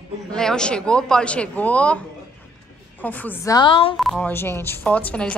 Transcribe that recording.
Léo chegou, Paulo chegou. Confusão. Ó, gente, fotos finalizadas.